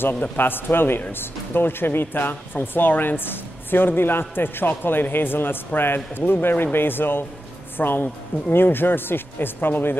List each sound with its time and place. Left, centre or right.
0.0 s speech: left